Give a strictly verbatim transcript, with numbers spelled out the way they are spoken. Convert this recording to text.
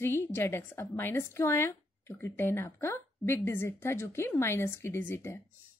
Three Z x. अब minus क्यों आया? क्योंकि टेन आपका बिग डिजिट था जो कि माइनस की डिजिट है।